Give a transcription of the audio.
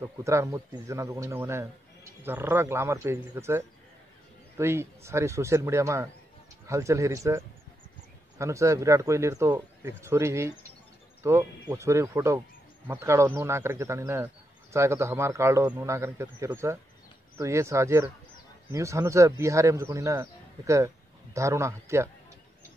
तो कुतरार मूत पी जना जकोणी न वने जर्रा ग्लैमर पेगी कच। तो ई सारी सोशल मीडिया मा हलचल हेरी छ। हनुच विराट कोहलीर तो एक छोरी हुई, तो वो छोरीर फोटो मत काढो, नू ना करन केतानी न, चाहे तो हमार काढो, नू ना करन केरो छ। तो ये छ आजेर न्यूज़। हनुच बिहारेम जकोणी न एक दारुण हत्या।